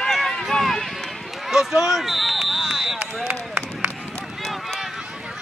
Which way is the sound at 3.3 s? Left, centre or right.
Right.